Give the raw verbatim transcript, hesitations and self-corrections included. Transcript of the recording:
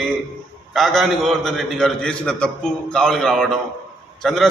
కాకాని గోవర్ధన్ రెడ్డి గారు చేసిన తప్పు కావలికి రావడం, చంద్ర.